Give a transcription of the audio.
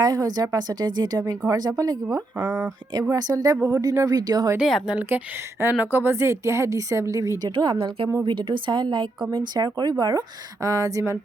হৈ যোৱাৰ পাছতে যিহেতু আমি ঘৰ যাব লাগিব। এইবোৰ আচলতে বহুত দিনৰ ভিডিঅ' হয় দেই, আপোনালোকে নক'ব যে এতিয়াহে দিছে বুলি ভিডিঅ'টো। আপোনালোকে মোৰ ভিডিঅ'টো চাই like, comment, share কৰিব আৰু যিমান।